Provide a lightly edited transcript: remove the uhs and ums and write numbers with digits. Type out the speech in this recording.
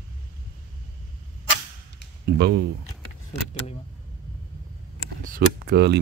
Bau. Shoot kelima. Shoot ke-5.